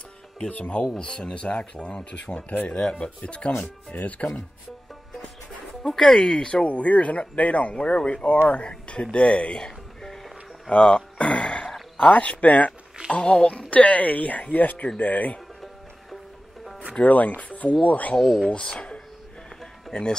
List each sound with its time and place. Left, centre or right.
0.4 s speech: left
3.5 s speech: left
5.9 s speech: centre
6.7 s speech: left
9.7 s music: centre
10.7 s a sound: left
12.1 s speech: left
13.2 s speech: centre
13.5 s speech: left
16.9 s speech: left
18.2 s speech: centre
18.5 s speech: left
19.9 s speech: centre